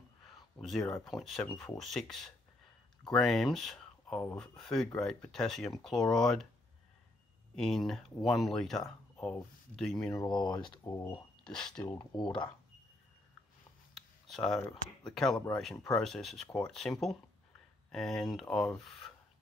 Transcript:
or 0.746 grams of food grade potassium chloride in 1 litre of demineralised or distilled water. So the calibration process is quite simple, and I've